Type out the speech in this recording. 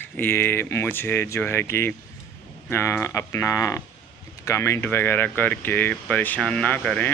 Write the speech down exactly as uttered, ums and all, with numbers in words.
ये मुझे जो है कि आ, अपना कमेंट वगैरह करके परेशान ना करें।